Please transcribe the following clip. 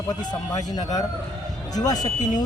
Chhatrapati Sambhajinagar, Jeevashakti news.